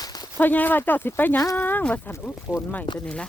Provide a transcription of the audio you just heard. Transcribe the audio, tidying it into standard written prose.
พ่อใหญ่ว่าเจ้าสิไปหยังว่าซั่น อุ๊ย โกนไม้ตัวนี้ละ